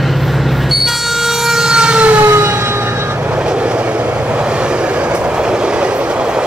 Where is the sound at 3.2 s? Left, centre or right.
Centre.